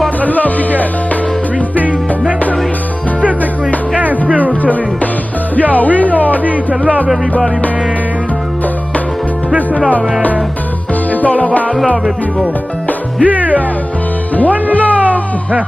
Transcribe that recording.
About the love you get. Receive mentally, physically, and spiritually. Yo, we all need to love everybody, man. Listen up, man. It's all about loving people. Yeah! One love!